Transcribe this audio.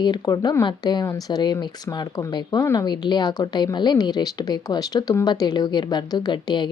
ಹೀರ್ಕೊಂಡು ಮತ್ತೆ ಒಂದ್ಸರಿ ಮಿಕ್ಸ್ ಮಾಡ್ಕೊಬೇಕು. ನಾವು ಇಡ್ಲಿ ಹಾಕೋ ಟೈಮಲ್ಲಿ ನೀರು ಎಷ್ಟು ಬೇಕೋ ಅಷ್ಟು, ತುಂಬ ತೆಳುಗಿರಬಾರ್ದು, ಗಟ್ಟಿಯಾಗಿ.